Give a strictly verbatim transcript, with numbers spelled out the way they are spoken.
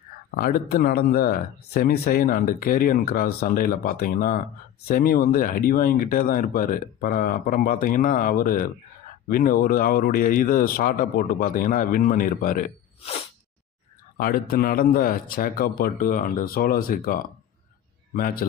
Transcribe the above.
அடுத்து நடந்த semi sign and carrion cross சண்டையில் பார்த்தீங்கன்னா செமி வந்து அடி வாங்கிக்கிட்டே தான் இருப்பார். அப்புறம் அப்புறம் பார்த்தீங்கன்னா அவர் வின் ஒரு அவருடைய இது ஷார்ட்டை போட்டு பார்த்தீங்கன்னா வின் பண்ணியிருப்பார். அடுத்து நடந்த ஜேக்கப் பட்டு அண்டு சோலோ சிகோவா மேட்சில்.